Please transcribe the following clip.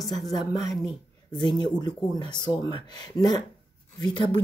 Za zamani zenye ulikuwa unasoma na vitabu.